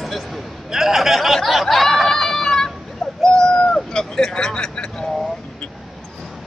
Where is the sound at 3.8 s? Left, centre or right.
Centre.